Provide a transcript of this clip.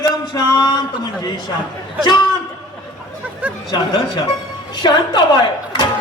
एकदम शांत म्हणजे शांत शांत शांत शांत. शांताबाई.